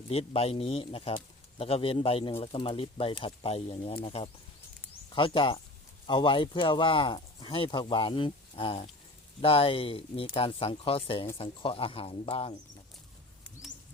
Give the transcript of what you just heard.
ริดใบนี้นะครับ แล้วก็เว้นใบหนึ่งแล้วก็มาริดใบถัดไปอย่างเงี้ยนะครับ เขาจะเอาไว้เพื่อว่าให้ผักหวาน ได้มีการสังเคราะห์แสงสังเคราะห์อาหารบ้างนะครับ